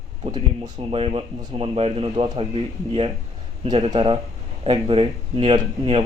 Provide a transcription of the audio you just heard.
প্রতিটি মুসলমান ভাইয়ের জন্য দোয়া থাকবে ইন্ডিয়ার, যাতে তারা একবারে নিরাপদ।